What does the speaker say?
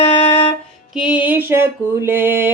ಕೀಶಕುಲೆ.